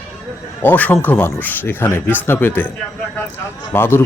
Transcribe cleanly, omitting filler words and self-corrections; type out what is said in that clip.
অসংখ্য মানুষ এখানে বিছনা পেতে মাদুর।